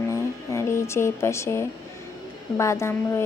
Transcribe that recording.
আর এই যে এই পাশে বাদাম রয়েছে।